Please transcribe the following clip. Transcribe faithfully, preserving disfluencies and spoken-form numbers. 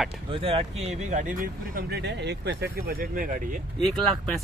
दो हजार आठ की ये भी गाड़ी भी पूरी कंप्लीट है। एक पैंसठ के बजट में गाड़ी है। एक लाख पैंसठ।